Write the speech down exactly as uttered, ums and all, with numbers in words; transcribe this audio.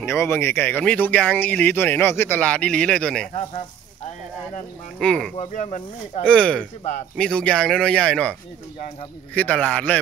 เดี๋ยวมาเบิ่งไกลๆก่อนมีทุกอย่างอีหลีตัวนี้เนาะคือตลาดอีหลีเลยตัวนี้ ครับครับไอ้ไอ้นั่นมัน อืม บัวเบี้ยมันมี เออ สิบบาท มีทุกอย่างเลยเนาะยายเนาะ มีทุกอย่างครับมีทุก คือตลาดเลย